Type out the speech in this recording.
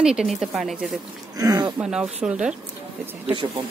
এটা নিতে পারেন। এই যে দেখুন, মানে অফ শোল্ডার।